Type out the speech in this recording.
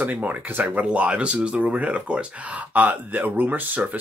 Sunday morning, because I went live as soon as the rumor hit, of course. The rumor surfaced.